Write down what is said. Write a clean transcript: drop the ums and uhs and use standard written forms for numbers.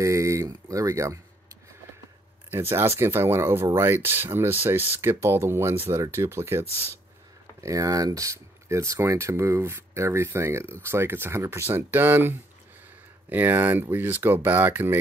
There we go. It's asking if I want to overwrite. I'm going to say skip all the ones that are duplicates, and it's going to move everything. It looks like it's 100% done. And we just go back and make